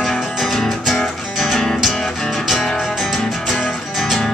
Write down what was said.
(no speech)